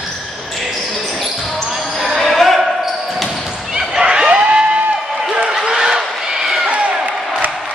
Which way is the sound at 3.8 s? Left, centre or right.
Centre.